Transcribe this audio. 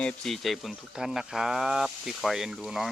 FC ใจบุญทุกท่านนะครับ ที่คอยเอ็นดูน้อง